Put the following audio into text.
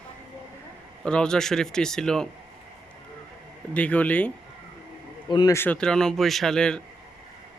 রওজা শরীফটি ছিল দিঘলি। 1993 সালের।